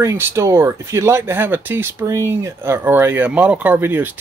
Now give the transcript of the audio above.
Store. If you'd like to have a Teespring or a Model Car Videos